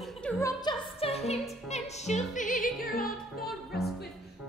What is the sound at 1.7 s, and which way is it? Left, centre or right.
Music, centre.